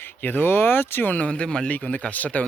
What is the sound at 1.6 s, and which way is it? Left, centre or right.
Speech, left.